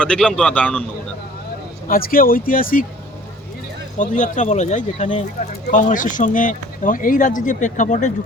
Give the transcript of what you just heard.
দেখলাম তোরা দাঁড়ানোর নমুনা। আজকে ঐতিহাসিক পদযাত্রা বলা যায়, যেখানে কংগ্রেসের সঙ্গে এবং এই রাজ্যে যে প্রেক্ষাপটে।